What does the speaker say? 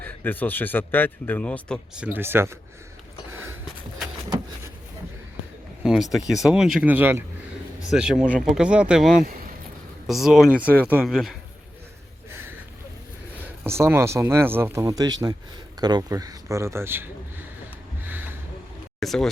965 90 70. Ось такий салончик, на жаль. Все, що можемо показати вам ззовні цей автомобіль. А саме основне — за автоматичною коробкою передач. Це ось.